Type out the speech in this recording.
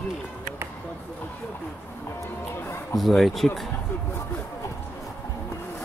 Зайчик.